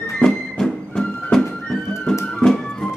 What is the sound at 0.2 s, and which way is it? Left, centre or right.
Music, centre.